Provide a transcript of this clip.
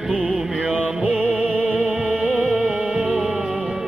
Tú, mi amor.